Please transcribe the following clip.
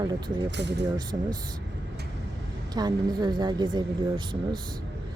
Tur yapabiliyorsunuz. Kendiniz özel gezebiliyorsunuz.